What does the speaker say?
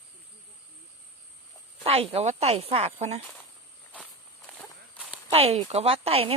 ไต่ก็ว่าไต่ฝากพะนะ ไต่ก็ว่าไต่ใน